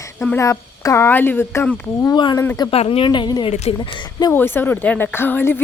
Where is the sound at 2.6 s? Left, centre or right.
Left.